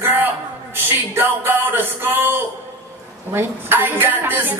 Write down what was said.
Girl, she don't go to school. 我们 I got this.